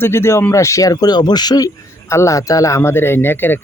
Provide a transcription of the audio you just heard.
যদি আমরা শেয়ার করি, অবশ্যই আল্লাহ তাআলা আমাদের এই নেকের।